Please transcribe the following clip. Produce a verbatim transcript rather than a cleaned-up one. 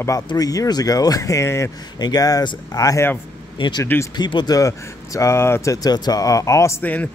About three years ago, and and guys, I have introduced people to uh, to, to, to uh, Austin.